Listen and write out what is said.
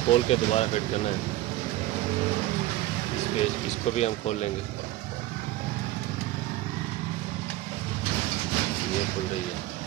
खोल के दोबारा फिट करना है। इस पेज इसको भी हम खोल लेंगे। ये खुल रही है।